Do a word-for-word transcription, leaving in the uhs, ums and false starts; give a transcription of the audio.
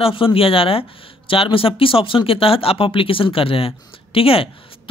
Option दिया जा रहा है, चार में सब किस ऑप्शन के तहत आप एप्लीकेशन कर रहे हैं, ठीक है।